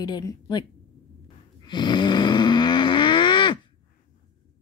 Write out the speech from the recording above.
Like.